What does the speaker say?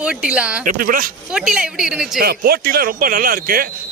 போட்டிலாம் எப்படி மேடம்? போட்டிலாம் எப்படி இருந்துச்சு? போட்டிலாம் ரொம்ப நல்லா இருக்கு.